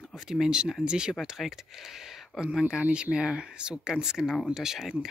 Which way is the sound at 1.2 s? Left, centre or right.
Centre.